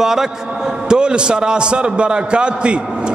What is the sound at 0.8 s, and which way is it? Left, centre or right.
A man's voice, right.